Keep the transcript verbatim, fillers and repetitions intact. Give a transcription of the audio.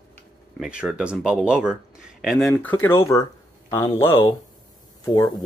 Make sure it doesn't bubble over, and then cook it over on low for